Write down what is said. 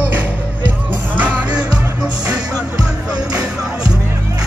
Und frage, ob noch jemand.